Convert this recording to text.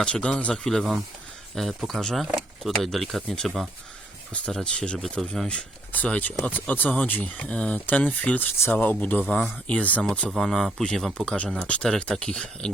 Dlaczego? Za chwilę Wam pokażę. Tutaj delikatnie trzeba postarać się, żeby to wziąć. Słuchajcie, o co chodzi? Ten filtr, cała obudowa jest zamocowana, później Wam pokażę, na czterech takich.